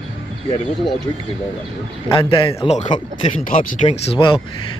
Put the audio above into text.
Yeah, there was a lot of drinking involved, actually. And then a lot of different types of drinks as well.